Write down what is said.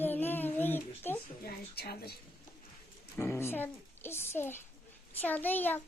Yeni eve gittik. Yani çadır. Çadır yap.